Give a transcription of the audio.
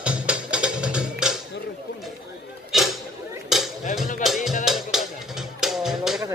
No responde. Una patita, dale, ¿qué pasa? Lo dejas.